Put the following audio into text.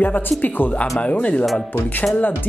You have a typical Amarone della Valpolicella